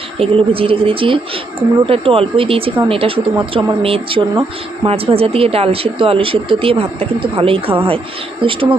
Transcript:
এগুলো ভিজিয়ে রেখে দিয়েছি। কুমড়োটা একটু অল্পই দিয়েছি, কারণ এটা শুধুমাত্র আমার মেয়ের জন্য। মাছ ভাজা দিয়ে ডাল সেদ্ধ আলু সেদ্ধ দিয়ে ভাতটা কিন্তু ভালোই খাওয়া হয়। দুষ্টুমা।